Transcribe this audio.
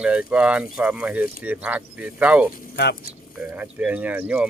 ได้ก่อน พอมาเฮ็ดที่พักที่เซา ครับ หาเทื่อญาติโยม